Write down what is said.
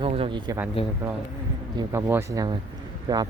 이성적이게 만드는 그런 이유가 무엇이냐면 그.